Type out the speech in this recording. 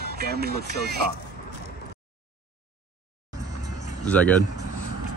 Damn, we look so tough. Is that good?